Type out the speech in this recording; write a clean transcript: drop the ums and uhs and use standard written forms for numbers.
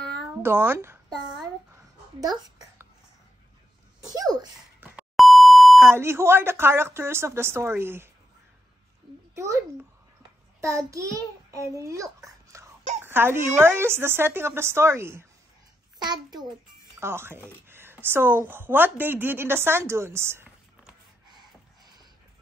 Dawn. Dawn. Dusk. Cues. Kylie, who are the characters of the story? Dude, Buggy, and Luke. Kylie, where is the setting of the story? Sand dunes. Okay. So, what they did in the sand dunes?